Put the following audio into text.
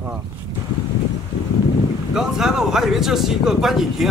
啊。刚才呢，我还以为这是一个观景亭。